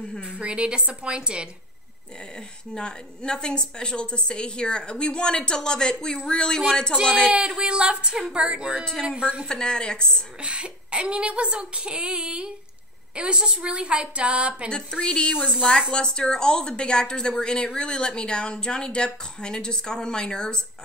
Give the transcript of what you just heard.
Pretty disappointed. Nothing special to say here. We wanted to love it. We really wanted to love it. We love Tim Burton. We're Tim Burton fanatics. I mean, it was okay. It was just really hyped up, and the 3D was lackluster. All the big actors that were in it really let me down. Johnny Depp kind of just got on my nerves.